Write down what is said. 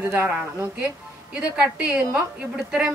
ചുരിദാറാണ്. നോക്കി, ഇത് കട്ട് ചെയ്യുമ്പോൾ ഇവിടുത്തെ.